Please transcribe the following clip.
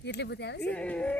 એટલી બધી આવે છે.